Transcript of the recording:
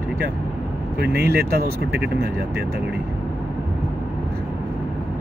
ठीक है, कोई नहीं लेता तो उसको टिकट मिल जाती है तगड़ी।